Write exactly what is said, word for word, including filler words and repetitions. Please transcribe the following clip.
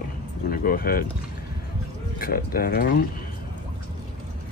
I'm gonna go ahead, cut that out.